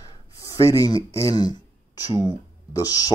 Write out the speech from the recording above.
Fitting into the